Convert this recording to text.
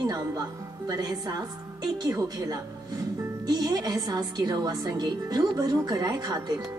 नाम बा, पर एहसास एक ही होखेला। इहे एहसास के रउआ संगे रूबरू कराए खातिर।